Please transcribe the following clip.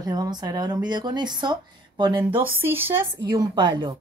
Les vamos a grabar un video con eso. Ponen dos sillas y un palo.